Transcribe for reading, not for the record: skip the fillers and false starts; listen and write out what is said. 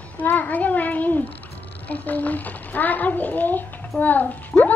Wah, ada mau yang ini. Kasih ini. Ah, kasih ini. Wow. Apa?